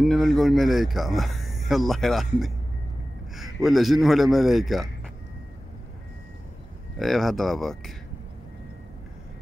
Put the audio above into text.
ما نلقوا الملائكة. والله العظيم ولا جن ولا ملائكة. غير هضره برك.